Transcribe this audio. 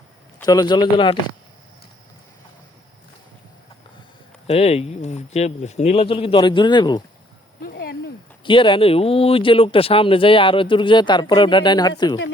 চলো চলো চলো হাঁটি। এই যে নীলাচল কিন্তু অনেক দূরে নেবো। কি আর এনে ওই যে লোকটা সামনে যায় আর ওই দূর যায়, তারপরে ওটা ডাইন হাঁটতে।